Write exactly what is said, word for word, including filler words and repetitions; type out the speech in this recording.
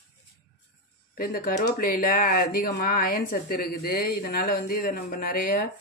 இப்போ இந்த கருவேப்பிலையில் அதிகமாக அயன் சத்து இருக்குது. இதனால் வந்து இதை நம்ம நிறைய.